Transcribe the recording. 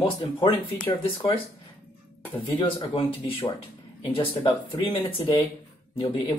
Most important feature of this course, the videos are going to be short. In just about 3 minutes a day, you'll be able